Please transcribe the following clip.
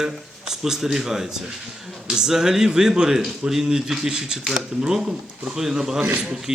Спостерігається. Взагалі вибори порівняно з 2004 роком проходять набагато спокійніше.